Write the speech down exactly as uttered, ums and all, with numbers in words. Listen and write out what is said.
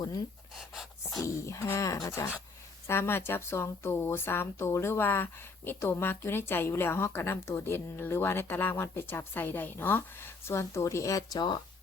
นย์ สี่ ห้านะจ๊ะสามารถจับสองตัวสามตัวหรือว่ามีตัวมักอยู่ในใจอยู่แล้วเราก็นำตัวเด่นหรือว่าในตารางวันไปจับใส่ได้เนาะส่วนตัวที่แอดเจาะ